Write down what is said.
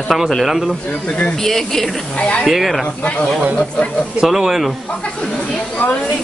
Estamos celebrándolo. Pie de guerra. Pie de guerra. Solo bueno.